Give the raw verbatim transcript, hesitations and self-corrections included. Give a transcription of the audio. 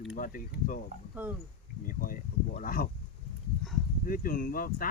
ว่าจะเขาสอบ เออ มีคอยบ่เรา คือจนว่า